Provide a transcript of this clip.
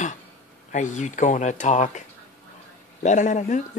Are you gonna talk?